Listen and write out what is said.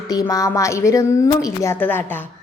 Mama ഇവരൊന്നും ഇല്ലാത്തതാട്ടാ.